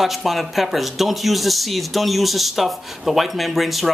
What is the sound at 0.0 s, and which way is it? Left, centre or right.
Speech, centre.